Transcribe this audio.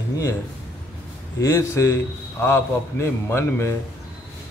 नहीं है। ऐसे आप अपने मन में।